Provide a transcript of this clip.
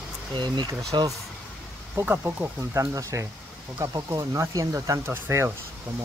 Microsoft poco a poco juntándose, poco a poco no haciendo tantos feos como